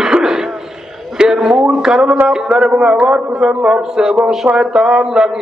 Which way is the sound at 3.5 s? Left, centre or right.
Right.